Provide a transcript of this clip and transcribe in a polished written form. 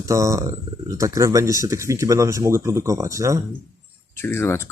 Że ta krew będzie się, te krwinki będą się mogły produkować, nie? Czyli zobacz,